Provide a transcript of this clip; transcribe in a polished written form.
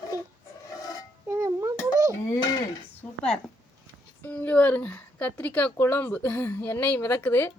Super. இங்கே பாருங்க, கத்திரிக்காய் குழம்பு எண்ணெய் மிதக்குது.